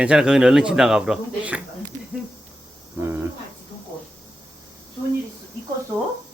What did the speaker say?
괜찮아, 그건 얼른 지나가 버려. 응. 좋은 일 있겠어?